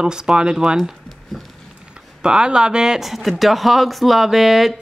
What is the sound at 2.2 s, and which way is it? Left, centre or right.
Speech, centre.